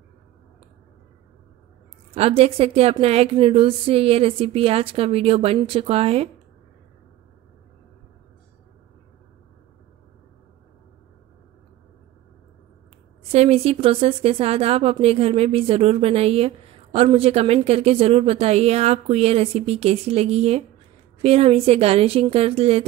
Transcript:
आप देख सकते हैं अपना एग नूडल्स से ये रेसिपी आज का वीडियो बन चुका है। सेम इसी प्रोसेस के साथ आप अपने घर में भी ज़रूर बनाइए और मुझे कमेंट करके ज़रूर बताइए आपको ये रेसिपी कैसी लगी है। फिर हम इसे गार्निशिंग कर लेते।